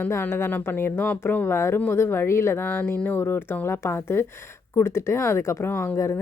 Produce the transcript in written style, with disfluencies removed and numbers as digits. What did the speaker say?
வந்து அன்னதானம் பண்ணியிருந்தோம். அப்புறம் வரும்போது வழியில் தான் நின்று ஒரு ஒருத்தவங்களாக பார்த்து கொடுத்துட்டு அதுக்கப்புறம் அங்கேருந்து.